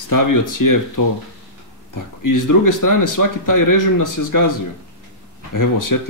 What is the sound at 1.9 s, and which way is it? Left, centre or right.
Speech, left.